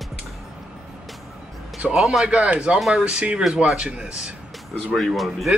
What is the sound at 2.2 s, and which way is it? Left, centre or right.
Speech, centre.